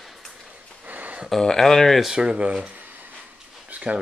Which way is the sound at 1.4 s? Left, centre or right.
Centre.